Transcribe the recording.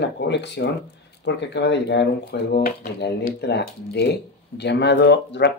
La colección, porque acaba de llegar un juego de la letra D llamado.